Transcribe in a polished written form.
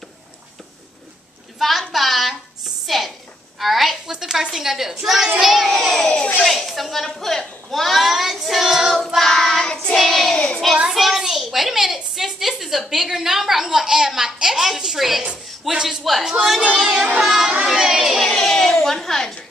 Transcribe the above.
Divided by 7. All right, what's the first thing I do? Tricks. Tricks. I'm going to put 1, 2, 5, 10. And 20. Wait a minute. Since this is a bigger number, I'm going to add my extra tricks, which is what? 20 and 100. 100.